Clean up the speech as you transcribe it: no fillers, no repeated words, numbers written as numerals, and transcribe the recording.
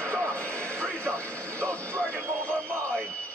Stop! Frieza! Those Dragon Balls are mine!